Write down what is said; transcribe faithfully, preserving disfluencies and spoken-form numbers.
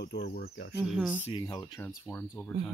Outdoor work actually, mm-hmm. is seeing how it transforms over time.